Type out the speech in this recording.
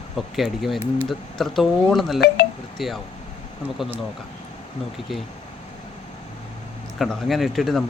ഒക്കെ അടിക്കുമ്പോൾ എത്രത്തോളം നല്ല വൃത്തിയാവും നമുക്കൊന്ന് നോക്കാം. നോക്കിക്കേ, കണ്ടോ? അങ്ങനെ ഇട്ടിട്ട് നമുക്ക്.